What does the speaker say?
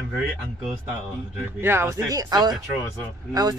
Very uncle style of driving. Yeah, I was thinking petrol also. I was.